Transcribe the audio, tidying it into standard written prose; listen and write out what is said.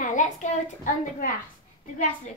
Now let's go on the grass. The grass looks